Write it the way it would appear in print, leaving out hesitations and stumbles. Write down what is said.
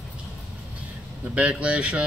The backlash